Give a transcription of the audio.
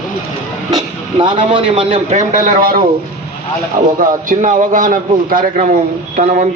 నానమోని మన్యం Prem tailor వారు ఒక చిన్న అవగాహన కార్యక్రమం తన వంతు.